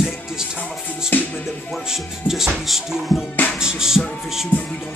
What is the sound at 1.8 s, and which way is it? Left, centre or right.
Music, centre.